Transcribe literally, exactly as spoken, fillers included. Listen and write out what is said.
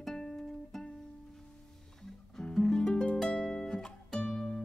(no speech)